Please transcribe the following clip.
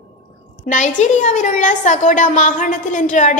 நைஜீரியாவில் உள்ள சகோடா மாகாணத்தில் இன்று.